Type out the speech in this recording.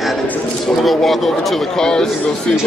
I'm gonna go walk over to the cars and go see.